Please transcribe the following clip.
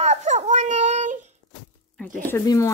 I'll put one in. All right, there should be more.